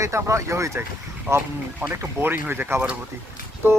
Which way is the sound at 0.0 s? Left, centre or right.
Right.